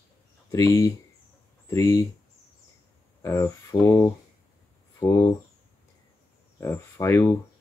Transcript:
3 3 4 4 5.